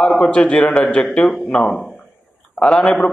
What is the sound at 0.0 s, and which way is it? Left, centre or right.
A man's voice, centre.